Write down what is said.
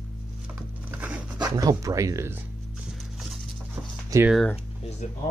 I wonder how bright it is. Here is the